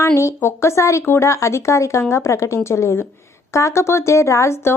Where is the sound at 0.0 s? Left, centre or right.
Left.